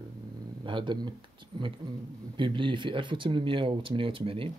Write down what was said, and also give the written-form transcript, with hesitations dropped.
هذا publié في 1888.